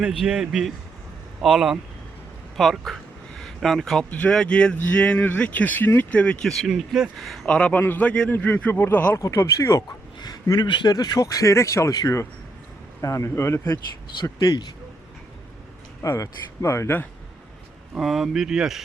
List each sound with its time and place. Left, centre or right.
0.0 s speech: centre
2.6 s a sound: centre
4.3 s speech: centre
5.4 s speech: left
6.0 s speech: left
6.4 s speech: centre
7.4 s speech: centre
7.8 s speech: left
9.1 s speech: left
10.4 s speech: left
16.0 s speech: left
16.6 s speech: left
18.0 s speech: centre